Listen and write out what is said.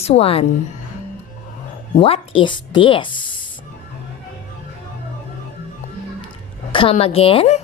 One. What is this? Come again?